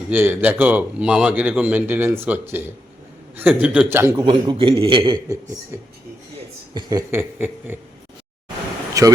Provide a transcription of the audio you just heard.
যে দেখো মামা কিরকম মেনটেনেন্স করছে দুটো চাঙ্কু মাঙ্কুকে নিয়ে। ঠিকই আছে। ছবি।